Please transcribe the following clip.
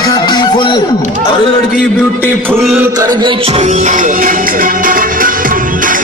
अरे लड़की ब्यूटीफुल कर गई।